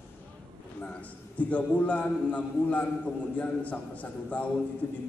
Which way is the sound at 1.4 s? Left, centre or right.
Left.